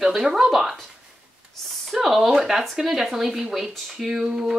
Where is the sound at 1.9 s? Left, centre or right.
Centre.